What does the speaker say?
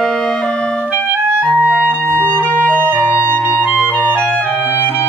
(no speech)